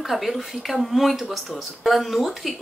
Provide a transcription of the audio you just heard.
O cabelo fica muito gostoso. Ela nutre